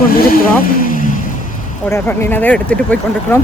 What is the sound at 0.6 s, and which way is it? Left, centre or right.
Vehicle, left.